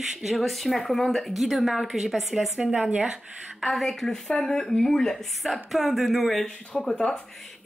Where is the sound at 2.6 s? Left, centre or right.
Right.